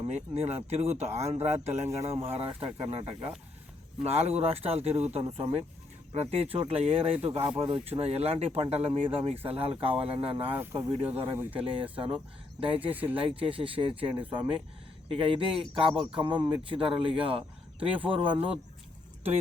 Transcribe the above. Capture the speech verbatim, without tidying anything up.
నేను తిరుగుతా ఆంధ్ర, తెలంగాణ, మహారాష్ట్ర, కర్ణాటక నాలుగు రాష్ట్రాలు తిరుగుతాను స్వామి. ప్రతి చోట్ల ఏ రైతుకు ఆపద వచ్చినా, ఎలాంటి పంటల మీద మీకు సలహాలు కావాలన్నా నా యొక్క వీడియో ద్వారా మీకు తెలియజేస్తాను. దయచేసి లైక్ చేసి షేర్ చేయండి స్వామి. ఇక ఇది కాబ ఖమ్మం మిర్చి ధరలు. ఇక three four one three.